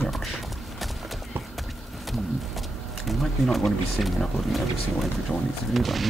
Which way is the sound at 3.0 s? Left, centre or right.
Centre.